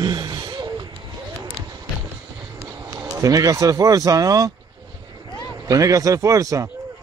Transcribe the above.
Tenés que hacer fuerza, ¿no? Tenés que hacer fuerza.